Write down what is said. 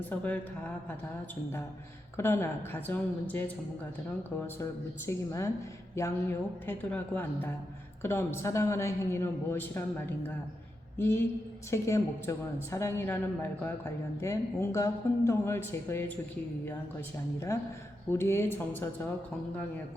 정석을 다 받아준다. 그러나 가정 문제 전문가들은 그것을 무책임한 양육 태도라고 한다. 그럼 사랑하는 행위는 무엇이란 말인가? 이 책의 목적은 사랑이라는 말과 관련된 온갖 혼동을 제거해 주기 위한 것이 아니라 우리의 정서적 건강에